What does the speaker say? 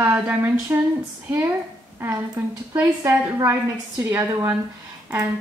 dimensions here, and I'm going to place that right next to the other one and